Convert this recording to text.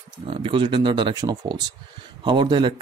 because it is in the direction of holes. How about the